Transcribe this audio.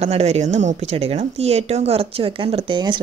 വരെ ഒന്ന് മൂപ്പിച്ചെടുക്കണം. തീ ഏറ്റവും കുറച്ച് വെക്കാൻ പ്രത്യേകം.